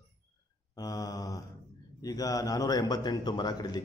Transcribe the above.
ಈಗ 488 ಮರ ಕಡಿಲಿಕ್ಕೆ.